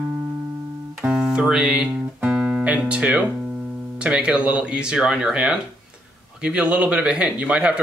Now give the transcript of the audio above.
3, and 2 to make it a little easier on your hand. I'll give you a little bit of a hint. You might have to